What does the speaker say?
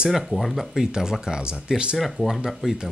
Terceira corda, oitava casa. Terceira corda, oitava.